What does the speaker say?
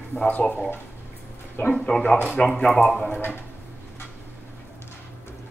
But not slow fall. So don't jump off of anything.